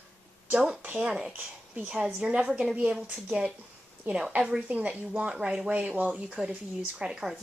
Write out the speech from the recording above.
Don't panic, because you're never going to be able to get, you know, everything that you want right away. Well, you could if you use credit cards.